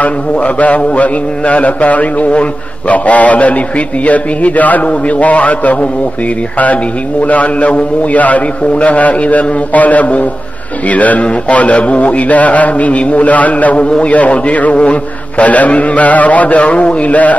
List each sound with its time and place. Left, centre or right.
0.0 s a man's voice: left
7.2 s a man's voice: left